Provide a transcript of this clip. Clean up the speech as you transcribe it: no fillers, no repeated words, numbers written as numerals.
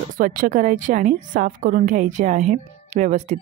स्वच्छ करायची आणि साफ करून घ्यायची आहे व्यवस्थित.